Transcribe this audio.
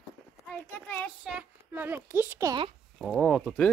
Ale tata, jeszcze mamy kiszkę. O, to ty?